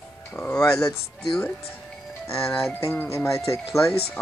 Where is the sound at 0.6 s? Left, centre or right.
Left.